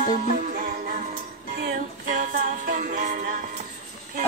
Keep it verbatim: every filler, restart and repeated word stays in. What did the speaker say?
Banana, peel, peel the banana.